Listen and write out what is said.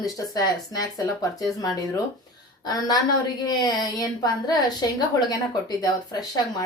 ಒಂದಿಷ್ಟು ಸ್ನ್ಯಾಕ್ಸ್ ಎಲ್ಲ ಪರ್ಚೇಸ್ ಮಾಡಿದ್ರು. ನಾನು ಅವರಿಗೆ ಏನಪ್ಪಾ ಅಂದ್ರೆ ಶೇಂಗಾ ಹೋಳಿಗೆನ ಕೊಟ್ಟಿದ್ದೆ ಅವತ್ತು ಫ್ರೆಶ್ ಆಗಿ.